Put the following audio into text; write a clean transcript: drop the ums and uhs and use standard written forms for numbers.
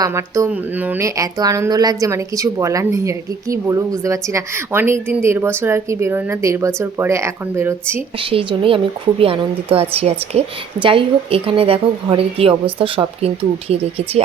আমার তো মনে এত আনন্দ লাগছে, মানে কিছু বলার নেই আর কি, কী বলবো বুঝতে পারছি না। অনেক দিন 1.5 বছর আর কি বেরোয় না, 1.5 বছর পরে এখন বেরোচ্ছি, সেই জন্যই আমি খুবই আনন্দিত আছি আজকে। যাই হোক, এখানে দেখো ঘরের কি অবস্থা, সব কিন্তু উঠিয়ে রেখেছি।